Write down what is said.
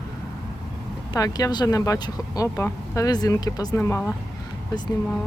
Так, я вже не бачу. Опа, резинки познімала. Познімала.